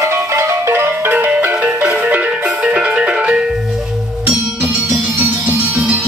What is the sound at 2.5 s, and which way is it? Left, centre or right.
Music, centre.